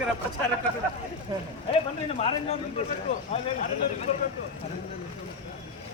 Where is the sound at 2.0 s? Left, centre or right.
Left.